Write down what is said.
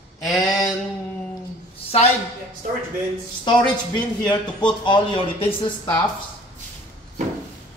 And side storage bins. Storage bin here to put all your utensil stuffs.